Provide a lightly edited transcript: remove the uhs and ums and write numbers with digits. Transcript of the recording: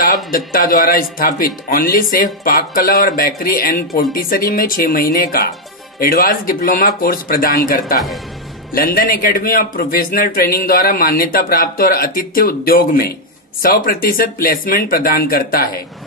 दत्ता द्वारा स्थापित only safe पाक कला और बेकरी एंड पोल्टिसरी में 6 महीने का advance diploma course प्रदान करता है। London Academy of Professional Training द्वारा मान्यता प्राप्त और आतिथ्य उद्योग में 100% प्लेसमेंट प्रदान करता है।